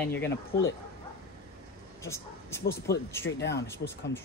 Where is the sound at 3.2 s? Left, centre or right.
Left.